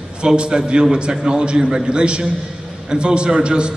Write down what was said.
Folks that deal with technology and regulation, and folks that are just